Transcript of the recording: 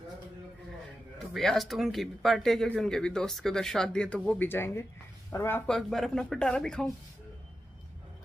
तो भाई आज तो उनकी भी पार्टी है, क्योंकि उनके भी दोस्त के उधर शादी है, तो वो भी जाएंगे। और मैं आपको एक बार अपना पिटारा दिखाऊं।